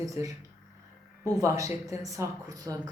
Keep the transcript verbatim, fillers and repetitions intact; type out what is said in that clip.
Bu vahşetten sağ kurtulan.